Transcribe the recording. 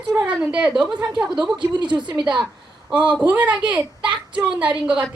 줄 알았는데 너무 상쾌하고 너무 기분이 좋습니다. 공연하기 딱 좋은 날인 것 같아요.